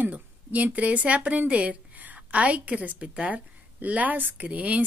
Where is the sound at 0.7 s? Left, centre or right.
Right.